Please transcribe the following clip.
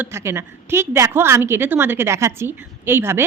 থাকে না। ঠিক দেখো আমি কেটে তোমাদেরকে দেখাচ্ছি এইভাবে।